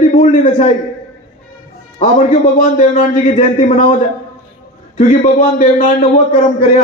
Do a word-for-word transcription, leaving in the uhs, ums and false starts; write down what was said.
भूलनी न चाहिए। आपन क्यों भगवान देवनारायण जी की जयंती मनाओ जाए? क्योंकि भगवान देवनारायण ने वो कर्म करे।